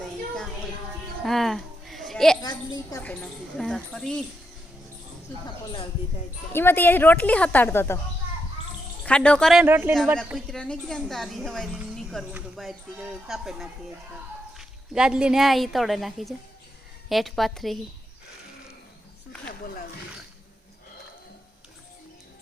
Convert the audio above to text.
હા, એ ગાદલી કાપે નાખી જતા ખરી સુથા બોલાવી દીધા છે. એમાં તો એ રોટલી હતાડતો હતો, ખાડો કરે ને રોટલીનું બટ. કૂતરા નીકળ્યા ને તારી હવાઈ નીકળવું તો બહારથી કાપે નાખી છે. ગાદલીને હા, એ તોડે નાખી છે હેઠ પાથરી. સુથા બોલાવી દીધા.